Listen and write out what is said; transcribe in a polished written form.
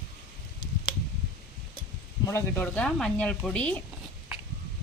മുളകിട്ട് കൊടുക്കുക, മഞ്ഞൾപ്പൊടി.